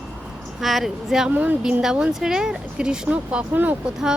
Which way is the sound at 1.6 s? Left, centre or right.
Centre.